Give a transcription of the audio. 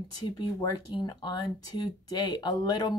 To be working on today a little